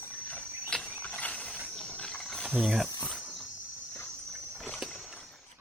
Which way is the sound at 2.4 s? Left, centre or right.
Centre.